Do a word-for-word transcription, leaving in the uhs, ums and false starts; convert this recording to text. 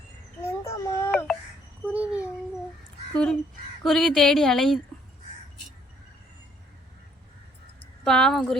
எங்கம்மா குருவி எங்க? குருவி குருவி தேடி அலையுது. பாவம் குருவி.